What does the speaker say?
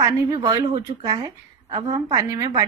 पानी भी बॉईल हो चुका है। अब हम पानी में।